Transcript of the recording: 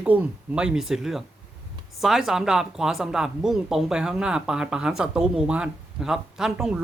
กุมไม่มีสิทธิ์เลือก ซ้ายสามดาบขวาสามดาบมุ่งตรงไปข้างหน้าประหัตประหารศัตรูหมู่มารนะครับ ท่านต้อง